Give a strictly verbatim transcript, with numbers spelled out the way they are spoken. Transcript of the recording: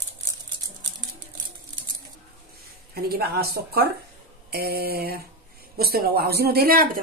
هنيجي بقى على السكر. آه بصوا لو عاوزينه دلع.